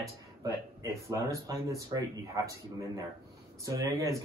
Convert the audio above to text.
But if Leonard's playing this great, you have to keep him in there. So there you guys go.